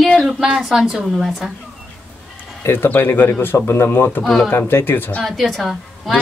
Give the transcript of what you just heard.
Clear रूपमा सन्चो हुनुभएको छ। ए, तपाईँले गरेको सबभन्दा महत्त्वपूर्ण काम चाहिँ त्यो छ। त्यो छ।